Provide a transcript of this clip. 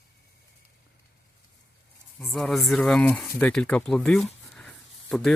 Зараз зірвемо декілька плодів.